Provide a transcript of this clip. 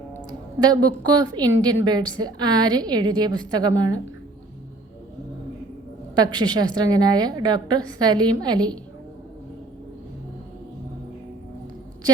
The Book of Indian Birds ആര് എഴുതിയ പുസ്തകമാണ്? പക്ഷിശാസ്ത്രജ്ഞനായ ഡോക്ടർ സലീം അലി.